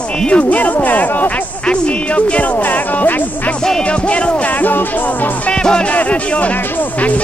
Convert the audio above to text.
Aquí yo quiero un trago, aquí yo quiero un trago, aquí yo quiero un trago, bebo la radiola.